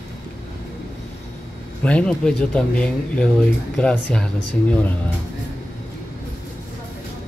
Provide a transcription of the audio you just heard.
Bueno, pues yo también le doy gracias a la señora, ¿verdad?